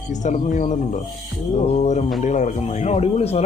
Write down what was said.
ഈ സ്ഥലത്ത് നീ വന്നിട്ടുണ്ടോ? ദൂരം വണ്ടികളാണ് കിടക്കുന്നത്. അടിപൊളി സ്ഥലം.